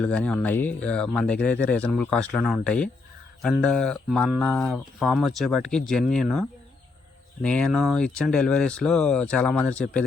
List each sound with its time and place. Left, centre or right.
0.0 s speech: centre
7.4 s speech: centre